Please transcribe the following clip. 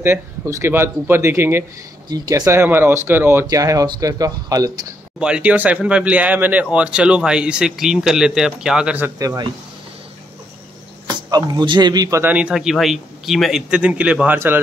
उसके बाद ऊपर देखेंगे कि कैसा है हमारा ऑस्कर और क्या है ऑस्कर का हालत। बाल्टी और साइफन पाइप ले आया मैंने, और चलो भाई इसे क्लीन कर लेते हैं। अब क्या कर सकते हैं भाई, अब मुझे भी पता नहीं था कि भाई कि मैं इतने दिन के लिए बाहर चला।